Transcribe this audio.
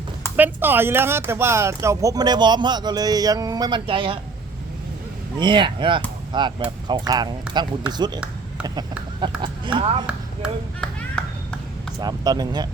เป็นต่ออยู่แล้วฮะ แต่ว่าเจ้าภพไม่ได้วอร์มฮะ ก็เลยยังไม่มั่นใจฮะ เนี่ยเห็นไหมภาคแบบเข้าคางทั้งบุญที่สุด 3-1 3-1ฮะ